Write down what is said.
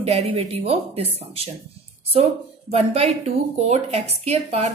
Derivative of this function. So 1 by 2 cot x square power.